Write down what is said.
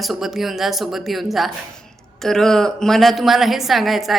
सोबत घेऊन जा, सोबत घेऊन जा. तर मला तुम्हाला हेच सांगायचं.